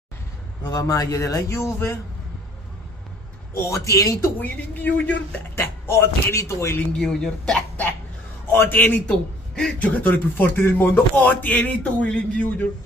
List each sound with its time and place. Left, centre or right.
0.7 s a man's voice: left
3.5 s speech: left
4.4 s a man's voice: left
5.6 s speech: left
6.9 s a man's voice: centre
8.5 s a man's voice: left
9.0 s a man's voice: centre